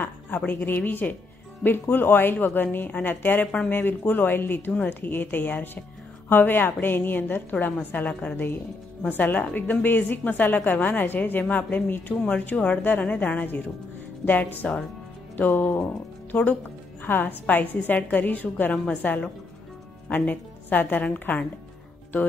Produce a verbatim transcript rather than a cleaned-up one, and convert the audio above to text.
આપણી ગ્રેવી છે બિલકુલ ઓઇલ વગરની, અને અત્યારે પણ મેં બિલકુલ ઓઇલ લીધું નથી, એ તૈયાર છે. હવે આપણે એની અંદર થોડા મસાલા કરી દઈએ. મસાલા એકદમ બેઝિક મસાલા કરવાના છે, જેમાં આપણે મીઠું, મરચું, હળદર અને ધાણા જીરું, that's all. તો થોડુંક હા સ્પાઇસીસ એડ કરીશું, ગરમ મસાલો અને સાધારણ ખાંડ. તો.